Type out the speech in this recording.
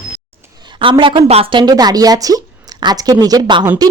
আমরা এখন বাস স্ট্যান্ডে দাঁড়িয়ে আছি। আজকে নিজের বাহনটি।